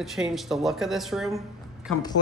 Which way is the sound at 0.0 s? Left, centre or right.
Centre.